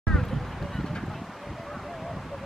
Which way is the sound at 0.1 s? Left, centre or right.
Centre.